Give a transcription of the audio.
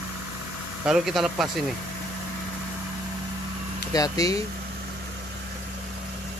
Baru kita lepas ini. Hati-hati.